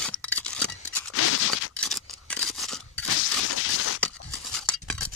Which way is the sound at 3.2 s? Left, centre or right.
Left.